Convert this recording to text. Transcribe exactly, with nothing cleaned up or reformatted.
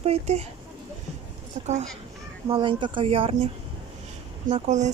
Пити. Така маленька кав'ярня на колесах.